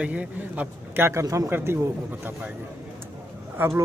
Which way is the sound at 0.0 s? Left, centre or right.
Centre.